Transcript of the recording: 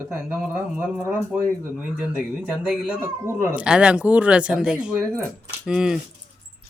இந்த முறை தான் முதல் முறை தான் போயிருக்குது மீன் சந்தைக்கு. மீன் சந்தைக்கு இல்லை, அந்த கூறு. அதான் கூறுற சந்தைக்கு. போயிருக்கிறேன். ம்.